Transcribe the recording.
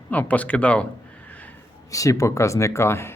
Ну, поскидав всі показника.